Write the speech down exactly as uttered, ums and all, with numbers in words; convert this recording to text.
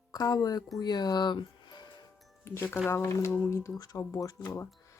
Кава, яку я вже казала в минулому відео, що обожнювала.